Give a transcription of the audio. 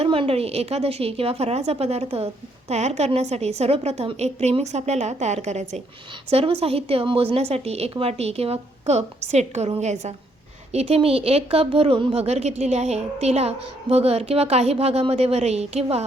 तर मंडळी, एकादशी किंवा फराळाचा पदार्थ तयार करण्यासाठी सर्वप्रथम एक प्रीमिक्स आपल्याला तयार करायचं आहे. सर्व साहित्य मोजण्यासाठी एक वाटी किंवा कप सेट करून घ्यायचा. इथे मी एक कप भरून भगर घेतलेली आहे. तिला भगर किंवा काही भागामध्ये वरई किंवा.